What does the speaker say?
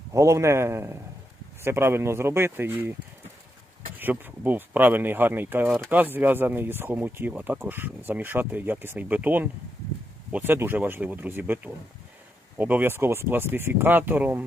Головне все правильно зробити і щоб був правильний гарний каркас, зв'язаний із хомутів, а також замішати якісний бетон. Оце дуже важливо, друзі, бетон. Обов'язково з пластифікатором.